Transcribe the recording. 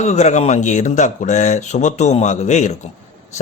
கிரகம் அங்கே இருந்தால் கூட சுபத்துவமாகவே இருக்கும்.